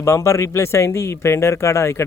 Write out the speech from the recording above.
Bumper replace అయింది. ఈ fender కాడ ఇక్కడ.